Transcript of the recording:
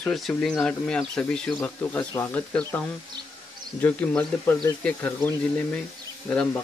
शिवलिंग art में आप सभी शिव भक्तों का स्वागत करता हूं, जो कि मध्य प्रदेश के खरगोन जिले में ग्राम।